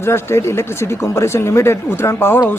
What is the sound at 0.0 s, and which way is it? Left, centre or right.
Speech, left.